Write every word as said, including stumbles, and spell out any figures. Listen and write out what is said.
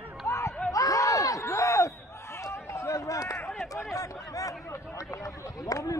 Lovely.